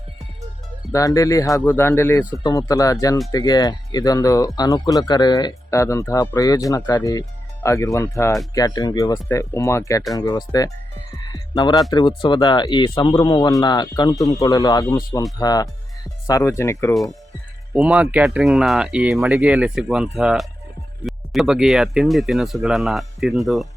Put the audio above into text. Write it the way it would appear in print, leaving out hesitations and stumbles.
ದಾಂಡೇಲಿ ಹಾಗೂ ದಾಂಡೇಲಿ ಸುತ್ತಮುತ್ತಲ ಜನತೆಗೆ ಇದೊಂದು ಅನುಕೂಲಕಾರಿ ಆದಂತಹ, ಪ್ರಯೋಜನಕಾರಿ ಆಗಿರುವಂತಹ ಕ್ಯಾಟ್ರಿಂಗ್ ವ್ಯವಸ್ಥೆ, ಉಮಾ ಕ್ಯಾಟ್ರಿಂಗ್ ವ್ಯವಸ್ಥೆ. ನವರಾತ್ರಿ ಉತ್ಸವದ ಈ ಸಂಭ್ರಮವನ್ನು ಕಣ್ತುಂಬಿಕೊಳ್ಳಲು ಆಗಮಿಸುವಂತಹ ಸಾರ್ವಜನಿಕರು ಉಮಾ ಕ್ಯಾಟ್ರಿಂಗ್ನ ಈ ಮಳಿಗೆಯಲ್ಲಿ ಸಿಗುವಂತಹ ವಿವಿಧ ಬಗೆಯ ತಿಂಡಿ ತಿನಿಸುಗಳನ್ನು ತಿಂದು.